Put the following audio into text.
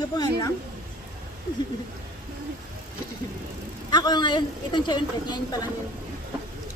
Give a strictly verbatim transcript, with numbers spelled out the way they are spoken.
Po ngayon lang? Ako ngayon, itong Chow Cake, ngayon pa lang yun.